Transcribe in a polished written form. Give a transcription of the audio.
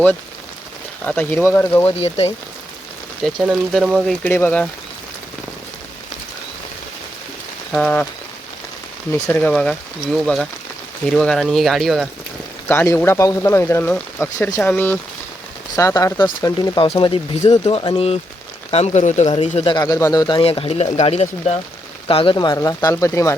गवत आता हिरवगार गवत येतं आहे. त्याच्यानंतर मग इकडे बघा, हा निसर्ग बघा, व्ह्यू बघा हिरवगार. आणि ही गाडी बघा, काल एवढा पाऊस होता ना मित्रांनो, अक्षरशः आम्ही 7-8 तास कंटिन्यू पावसामध्ये भिजत होतो आणि काम करत होतो. घरीसुद्धा कागद बांधत होतो आणि या गाडीलासुद्धा कागद मारला, तालपत्री मारली.